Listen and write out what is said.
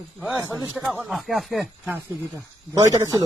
40 টাকা। আজকে, আজকে, হ্যাঁ, আজকে যেটা। কয় টাকা ছিল?